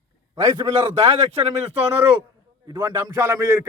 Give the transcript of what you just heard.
Rice Miller దయాదక్షిణ మీద ఇస్తూ ఉన్నారు. ఇటువంటి అంశాల మీద.